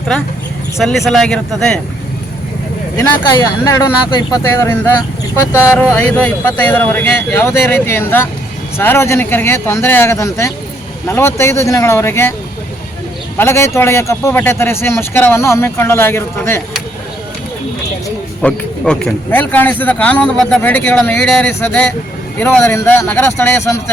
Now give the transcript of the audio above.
ಪತ್ರ ಸಲ್ಲಿಸಲಾಗಿರುತ್ತದೆ. ದಿನಾಂಕ 12/4/25ರಿಂದ 26/5/25ರವರೆಗೆ ಯಾವುದೇ ರೀತಿಯಿಂದ ಸಾರ್ವಜನಿಕರಿಗೆ ತೊಂದರೆಯಾಗದಂತೆ 45 ದಿನಗಳವರೆಗೆ ಬಲಗೈ ತೋಳಿಗೆ ಕಪ್ಪು ಬಟ್ಟೆ ಧರಿಸಿ ಮುಷ್ಕರವನ್ನು ಹಮ್ಮಿಕೊಳ್ಳಲಾಗಿರುತ್ತದೆ. Okay okay. ಮೇಲ್ಕಾಣಿಸಿದ ಕಾನೂನುಬದ್ಧ ಬೇಡಿಕೆಗಳನ್ನು ಈಡೇರಿಸದೇ ಇರುವುದರಿಂದ ನಗರ ಸ್ಥಳೀಯ ಸಂಸ್ಥೆ.